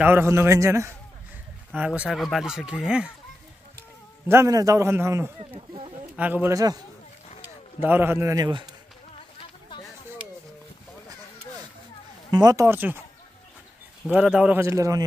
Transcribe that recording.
दाउरा खोज्नु गइन्छ होइन, आगो सागो बालिसक्यो यहाँ। जाँदैन दाउरा खोज्नु आउनु, आगो बोलेछ दाउरा खोज्नु जाने हो। म तर्छु गएर दाउरा खोजेर लिएर आउने।